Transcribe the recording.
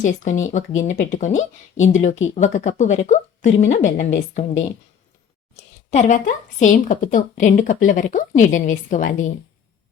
చేసుకొని ఒక గిన్నె పెట్టుకొని ఇందులోకి 1 కప్పు వరకు తురిమిన బెల్లం వేసుకోండి. తర్వాత సేమ్ కప్పుతో 2 కప్పుల వరకు నీళ్ళని వేసుకోవాలి.